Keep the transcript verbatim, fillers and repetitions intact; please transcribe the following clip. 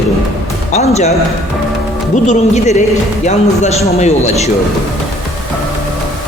Ancak bu durum giderek yalnızlaşmama yol açıyordu.